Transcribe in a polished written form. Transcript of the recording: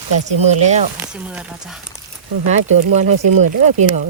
ใกล้สิมืดแล้ว ใกล้สิมืดแล้วจ้ะ หาโจทย์มวนทางสิมืดเด้อพี่น้อง